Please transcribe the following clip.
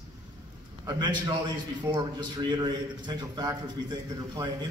I've mentioned all these before, but just to reiterate the potential factors we think that are playing